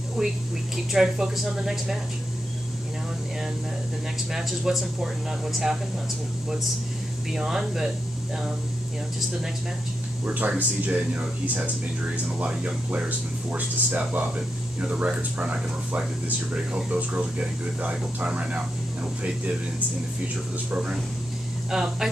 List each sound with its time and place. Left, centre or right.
0.2 s speech: centre
4.3 s speech: centre
7.3 s speech: centre
10.2 s speech: right
13.5 s speech: right
21.6 s speech: centre